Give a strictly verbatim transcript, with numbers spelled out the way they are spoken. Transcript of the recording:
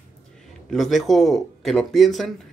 Los dejo que lo piensen.